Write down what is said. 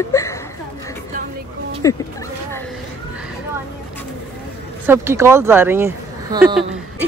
सबकी कॉल्स आ रही हैं। हाँ।